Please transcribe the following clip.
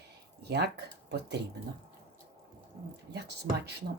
Як потрібно. Як смачно.